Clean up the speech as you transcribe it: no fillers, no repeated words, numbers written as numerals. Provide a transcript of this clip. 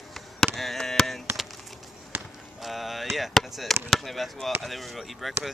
And yeah, that's it. We're just playing basketball. I think we're gonna go eat breakfast.